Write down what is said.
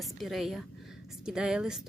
Спірея скидає листочки.